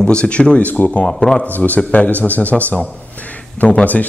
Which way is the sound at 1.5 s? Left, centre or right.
Left.